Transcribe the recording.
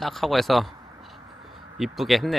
딱 하고 해서 이쁘게 했네요.